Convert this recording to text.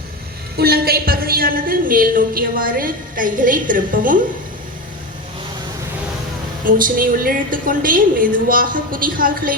உள்ளங்கை பகுதியானது மேல் நோக்கியவாறு கைகளை திருப்பவும். மூச்சினை உள்ளிழுத்துக் கொண்டே மெதுவாக குதிகால்களை